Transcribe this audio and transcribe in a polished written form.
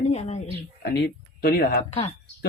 นี่อะไรเอ่ย อันนี้ตัวนี้เหรอครับ ค่ะ ตัว